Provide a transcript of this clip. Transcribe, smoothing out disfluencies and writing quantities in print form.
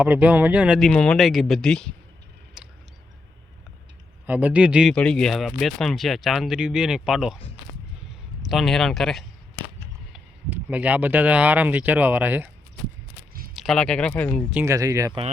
આપણે બેમાં મજા નદીમાં મંડાઈ ગઈ બધી. આ બધી ધીરી પડી ગઈ. હવે બે ત્રણ છે, ચાંદરી બે ને એક પાડો, ત્રણ હેરાન કરે. બાકી આ બધા તો આરામથી ચરવાવાળા છે. કલાક એક રખડે, ચીંગા થઈ રહ્યા પણ.